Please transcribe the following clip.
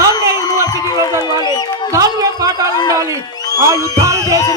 దాన్నే యూనివర్సిటీలో చదవాలి, దానివే పాఠాలు ఉండాలి. ఆ యుద్ధాలు చేసిన.